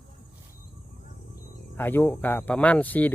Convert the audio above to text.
อายุก็ประมาณ4